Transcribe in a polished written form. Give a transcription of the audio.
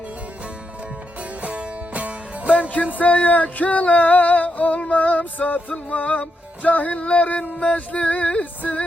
Ben kimseye köle olmam, satılmam. Cahillerin Meclisi.